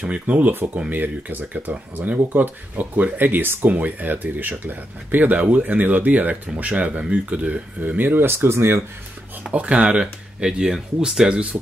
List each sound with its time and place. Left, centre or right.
0.0 s speech: right
8.5 s speech: right
9.5 s speech: right